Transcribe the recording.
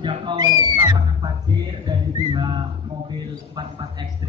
Jangkau lapangan parkir dari pihak mobil 44 Ekstrim.